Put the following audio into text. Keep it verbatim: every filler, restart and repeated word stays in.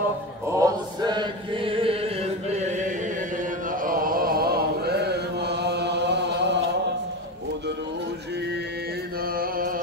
On sekiz bin alema udružina.